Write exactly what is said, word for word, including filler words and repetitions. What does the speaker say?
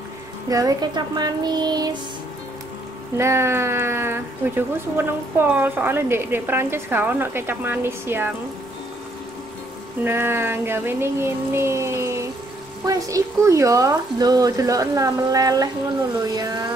Gawe kecap manis. Nah, bojoku seneng pol soalnya dek dek Prancis gak ono kecap manis yang. Nah, gawe ngene. Wes iku yo, lho, deloken lah meleleh ngono lho ya.